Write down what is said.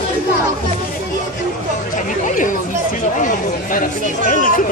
Cioè, di quelli avevo visti, di quelli non avevo visti.